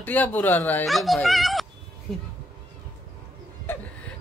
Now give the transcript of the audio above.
घटिया बुरा रहा है रे भाई।